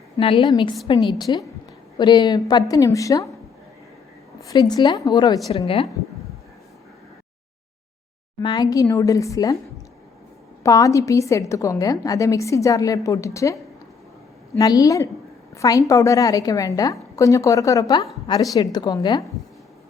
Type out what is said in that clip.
நல்லா மிக்ஸ் பண்ணிவிட்டு ஒரு 10 நிமிஷம் ஃப்ரிட்ஜில் ஊற வச்சுருங்க. மேகி நூடுல்ஸில் பாதி பீஸ் எடுத்துக்கோங்க. அதை மிக்சி ஜாரில் போட்டுட்டு நல்ல ஃபைன் பவுடராக அரைக்க வேண்டாம், கொஞ்சம் கொர கொரப்பாக அரைச்சி எடுத்துக்கோங்க.